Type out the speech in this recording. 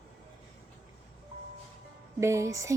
내.